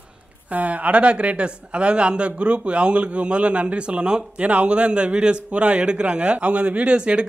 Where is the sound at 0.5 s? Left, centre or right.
Right.